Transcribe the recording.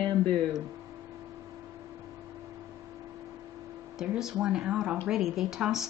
Bamboo. There is one out already. They tossed